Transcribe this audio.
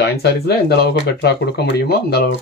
Join சாரீஸ்ல எந்த அளவுக்கு பெட்டரா கொடுக்க முடியுமோ அந்த அளவுக்கு.